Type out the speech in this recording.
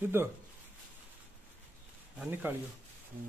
सीधो। हाँ, निकालियो।